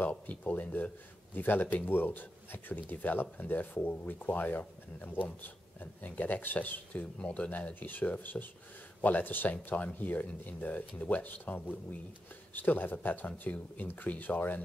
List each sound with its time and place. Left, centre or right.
0.0 s speech: left